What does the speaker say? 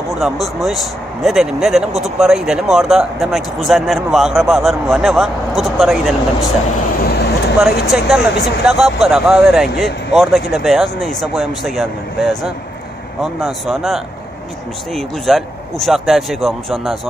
Buradan bıkmış. Ne delim ne delim, kutuplara gidelim. Orada demek ki kuzenlerim var, akrabalarım var, ne var? Kutuplara gidelim demişler. Kutuplara gidecekler mi? Bizimkiler kapkara kahverengi. Oradakiler beyaz. Neyse boyamış da gelmiyor beyazı. Ondan sonra gitmiş de iyi güzel. Uşak devşek olmuş ondan sonra.